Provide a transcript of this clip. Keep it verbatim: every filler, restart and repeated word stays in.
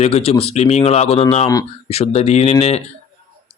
പ്രത്യേകിച്ച് മുസ്ലിമീങ്ങളാകുന്ന നാം വിശുദ്ധ ദീനിനെ.